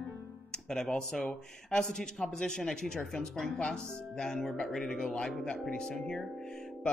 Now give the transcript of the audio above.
But I also teach composition. I teach our film scoring class. Then we're about ready to go live with that pretty soon here.